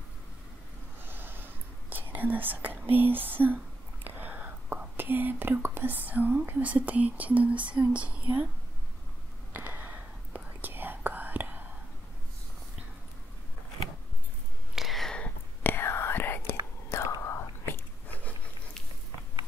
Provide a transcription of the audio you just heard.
Tirando da sua cabeça qualquer preocupação que você tenha tido no seu dia, porque agora é hora de dormir.